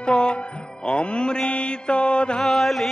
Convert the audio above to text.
অমৃত ঢালি।